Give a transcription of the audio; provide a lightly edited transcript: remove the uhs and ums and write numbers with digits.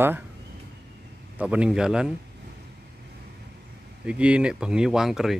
Tak peninggalan. Iki nek bengi wangker.